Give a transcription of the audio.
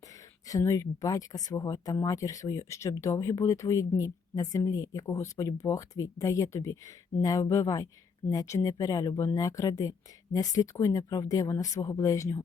Шануй батька свого та матір свою, щоб довгі були твої дні на землі, яку Господь Бог твій дає тобі. Не вбивай, не чини перелюбу, не кради, не слідкуй неправдиво на свого ближнього.